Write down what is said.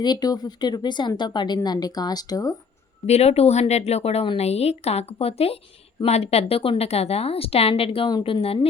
ఇది 250 రూపీస్ ఎంతో పడిందండి కాస్ట్. బిలో 200లో కూడా ఉన్నాయి. కాకపోతే మాది పెద్ద కుండ కదా, స్టాండర్డ్గా ఉంటుందని.